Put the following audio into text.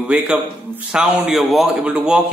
Wake up sound, you're able to walk.